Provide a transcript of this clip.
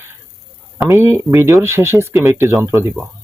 আমি ভিডিওর শেষে স্ক্রিনে একটি যন্ত্র দিব।